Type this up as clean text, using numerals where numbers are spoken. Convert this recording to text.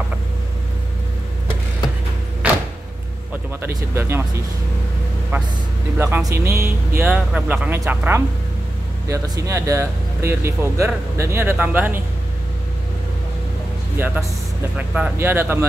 Rapat. Oh, cuma tadi seat beltnya masih pas. Di belakang sini dia rem belakangnya cakram. Di atas sini ada rear defogger, dan ini ada tambahan nih. Di atas deflekta dia ada tambahan.